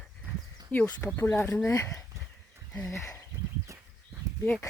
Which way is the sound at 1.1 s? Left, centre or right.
Left.